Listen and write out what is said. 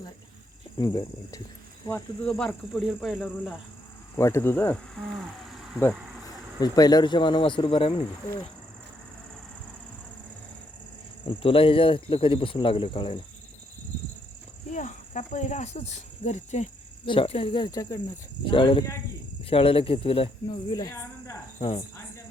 बरं बरं ठीक. वाटत तुझं बारकं पडेल पहिला रुला. वाटत होतं. हां. बरं, म्हणजे पहिल्या वर्षी मानव वासरू बरं आहे म्हणजे. होय. आणि तुला ह्याच्यातलं कधीपासून लागलं कळायला? या का पहिलं असंच घरच्याकडनंच. शाळेला कितवीला आहे? नववीला आहे. हां.